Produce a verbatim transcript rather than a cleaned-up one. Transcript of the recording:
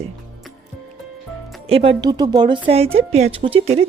এবার দুটো বড় সাইজের পেঁয়াজ কুচি তেলে।